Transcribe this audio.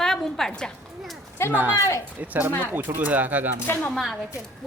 બૂમ પાડ, જા. ચલ, મમ્મા આવે. એ શરમનું પૂંછડું છે આખા ગામમાં. ચલ, મમ્મા આવે, ચલ.